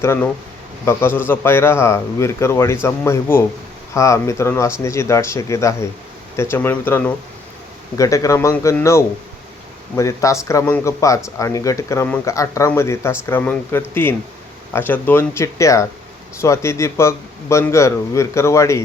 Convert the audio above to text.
मित्रांनो, बकासूरचा पायरा हा विरकरवाडीचा महबूब हा मित्रांनो असण्याची दाट शक्यता आहे. त्याच्यामुळे मित्रांनो, गट क्रमांक 9 मध्ये तास क्रमांक 5 आणि गट क्रमांक 18मध्ये तास क्रमांक 3 अशा दोन चिठ्ठ्या स्वाती दीपक बनगर, विरकरवाडी.